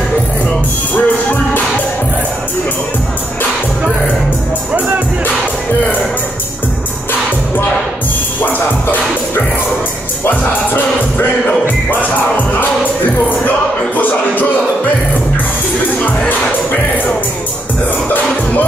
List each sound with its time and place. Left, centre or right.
0.9 s music: left
4.7 s music: right
8.4 s music: left